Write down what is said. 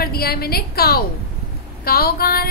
दिया है मैंने काओ। काओ कहाँ?